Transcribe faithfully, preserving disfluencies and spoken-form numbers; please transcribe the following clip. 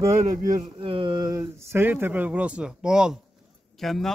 Böyle bir e, seyir tepe burası. Doğal. Kendine.